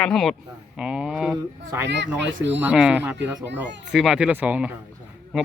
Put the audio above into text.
ทั้งหมด ใช่ อ๋อ คือสายงบน้อยซื้อมา ซื้อมาทีละสองดอก ซื้อมาทีละสองเนาะ ใช่ใช่